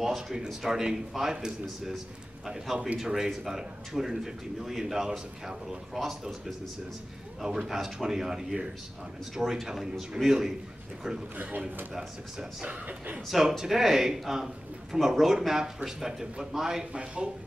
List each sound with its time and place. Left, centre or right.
0.0 s a man's voice: centre
3.0 s a man's voice: centre
13.3 s a man's voice: centre
16.1 s a man's voice: right
16.9 s a man's voice: right